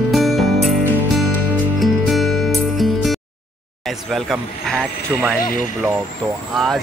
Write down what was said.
Guys, welcome back to my new blog. तो आज